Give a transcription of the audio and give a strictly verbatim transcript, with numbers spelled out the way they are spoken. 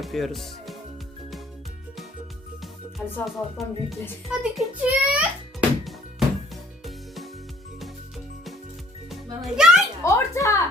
Yapıyoruz. Hadi salatalıktan büyük geç. Hadi küçük. Bana Orta.